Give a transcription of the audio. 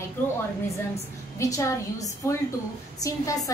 Microorganisms which are useful to synthesize.